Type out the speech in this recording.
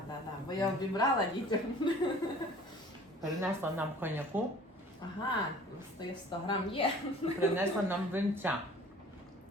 Да. Бо я обібрала дітям. Принесла нам коньяку, Ага, 100 грам є. Принесла нам винця.